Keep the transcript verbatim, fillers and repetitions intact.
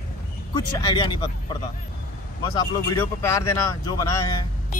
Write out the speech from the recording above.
कुछ आइडिया नहीं पड़ता। बस आप लोग वीडियो पर प्यार देना जो बनाया है।